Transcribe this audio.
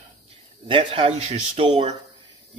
That's how you should store